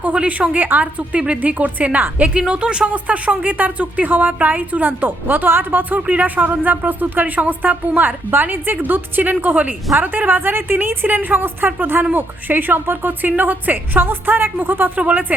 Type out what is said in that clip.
কোহলির সঙ্গে আর চুক্তি বৃদ্ধি করছে না। একটি নতুন সংস্থার সঙ্গে তার চুক্তি হওয়া প্রায় চূড়ান্ত। গত 8 বছর ক্রীড়া সরঞ্জাম প্রস্তুতকারী সংস্থা পুমার বাণিজ্যিক দূত ছিলেন কোহলি। ভারতের বাজারে তিনিই ছিলেন সংস্থার প্রধান মুখ। সেই সম্পর্ক ছিন্ন হচ্ছে, সংস্থার এক মুখপাত্র বলেছেন।